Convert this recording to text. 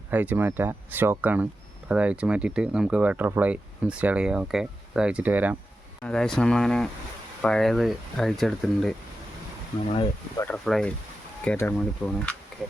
അഴിച്ചു മാറ്റാം. സ്റ്റോക്കാണ്. അത് അഴിച്ചു മാറ്റിയിട്ട് നമുക്ക് ബട്ടർഫ്ലൈ ഇൻസ്റ്റാൾ ചെയ്യാം. ഓക്കെ, അത് അഴിച്ചിട്ട് വരാം. ഗൈസ്, നമ്മളങ്ങനെ പഴയത് അഴിച്ചെടുത്തിട്ടുണ്ട്. നമ്മൾ ബട്ടർഫ്ലൈ കയറ്റാൻ വേണ്ടി പോകണം. ഓക്കെ.